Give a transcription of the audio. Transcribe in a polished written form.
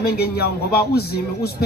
Ngeenyawo ngoba uZimu usiphe.